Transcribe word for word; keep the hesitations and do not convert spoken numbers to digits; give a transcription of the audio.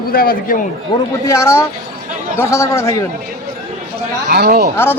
বুঝা পাচ্ছি কেমন গরু প্রতি আরো দশ হাজার করে থাকিবেন। আরো। আরো।